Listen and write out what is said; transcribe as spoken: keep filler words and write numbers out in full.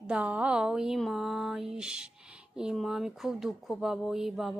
দাও। ই মা, ইস, ই মা, আমি খুব দুঃখ পাবো। ই বাবা।